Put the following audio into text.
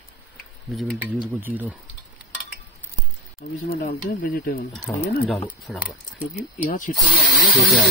Visibility 0 को 0। अब इसमें डालते हैं वेजिटेबल, हाँ, ठीक है ना, डालो फटाफट, क्योंकि यहाँ छिट्टे आ रहे हैं।